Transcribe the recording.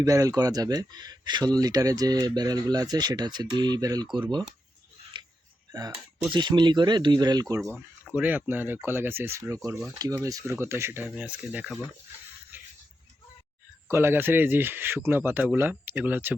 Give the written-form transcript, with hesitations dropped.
Barrel করা যাবে। 16 লিটারে যে ব্যারেলগুলো আছে সেটা হচ্ছে 2 ব্যারেল করব, 25 মিলি করে 2 ব্যারেল করব। করে আপনার কলা গাছে স্প্রে করব। কিভাবে স্প্রে করতে হয় সেটা আমি আজকে দেখাবো। কলা গাছের এই যে শুকনো পাতাগুলা, এগুলো হচ্ছে।